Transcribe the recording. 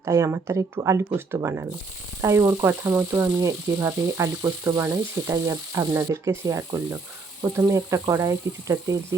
তাই আমার তার একটু আলু পোস্ত বানাবে। তাই ওর কথা মতো আমি যেভাবে আলু পোস্ত বানাই সেটাই আপনাদেরকে শেয়ার করলাম। প্রথমে একটা কড়াইয়ে কিছুটা তেল দিয়ে।